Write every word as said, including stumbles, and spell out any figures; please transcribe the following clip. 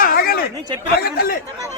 ఆగండి. నేను చెప్పిన. ఆగండి తల్లి.